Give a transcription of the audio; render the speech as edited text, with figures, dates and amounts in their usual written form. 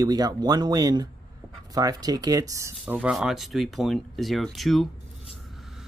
We got one win, 5 tickets, over odds 3.02.